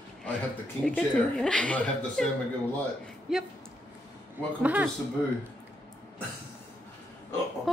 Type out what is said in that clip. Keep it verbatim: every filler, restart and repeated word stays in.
I have the king You can take it. chair And I have the San Miguel Light. Yep. Welcome to Cebu. Oh.